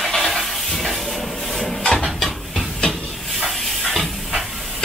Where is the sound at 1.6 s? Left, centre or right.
Left.